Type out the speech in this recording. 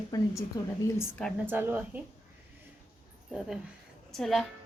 पण जी थोडं रील्स काढणं चालू आहे. तर चला.